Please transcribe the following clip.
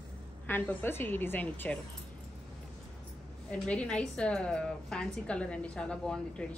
Hand purpose ఈ design ఇచ్చారు. And very nice fancy colour అండి, చాలా బాగుంది. ట్రెడిషనల్.